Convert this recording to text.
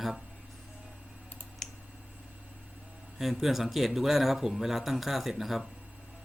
ครับ ให้เพื่อนสังเกตดูได้นะครับผมเวลาตั้งค่าเสร็จนะครับ